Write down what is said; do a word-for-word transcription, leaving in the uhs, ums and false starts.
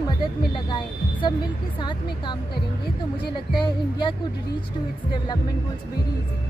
मदद में लगाएं, सब मिल के साथ में काम करेंगे तो मुझे लगता है India could reach to its development goals very easily.